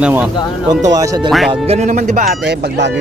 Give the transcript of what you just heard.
Ano mo? Tuntuwa siya dahil bago. Ganun naman di ba ate, pag bago.